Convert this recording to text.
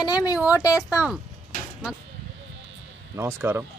మేము ఓటేస్తాం. నమస్కారం.